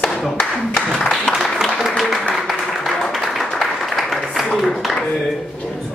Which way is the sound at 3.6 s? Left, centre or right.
Centre.